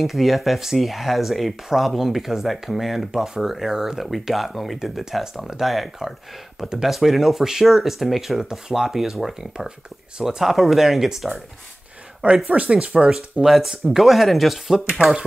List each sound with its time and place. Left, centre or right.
0.0 s speech: centre
12.4 s speech: right
13.1 s speech: centre